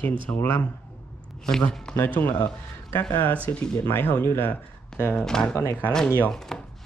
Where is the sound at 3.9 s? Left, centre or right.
Left.